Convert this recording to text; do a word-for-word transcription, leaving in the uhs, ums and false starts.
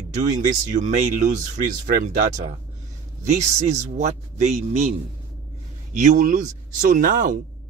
Doing this, you may lose freeze frame data. This is what they mean. You will lose. So now.